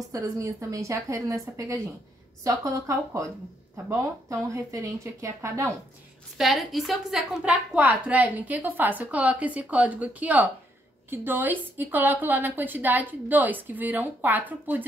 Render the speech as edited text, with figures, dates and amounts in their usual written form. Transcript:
Consultoras minhas também já caíram nessa pegadinha. Só colocar o código, tá bom? Então, referente aqui a cada um. Espero. E se eu quiser comprar 4, Evelyn, o que que eu faço? Eu coloco esse código aqui, ó, que 2, e coloco lá na quantidade 2, que virão 4 por